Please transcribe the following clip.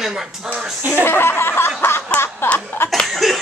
In my purse.